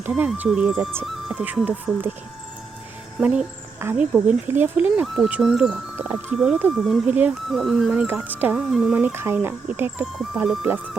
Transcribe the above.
না জুড়িয়ে যাচ্ছে এত সুন্দর ফুল দেখে। মানে আমি বোগেনভেলিয়া ফুলের না প্রচণ্ড ভক্ত। আর কী বলো তো, বোগেনভেলিয়া মানে গাছটা হনুমানে খায় না, এটা একটা খুব ভালো প্লাস।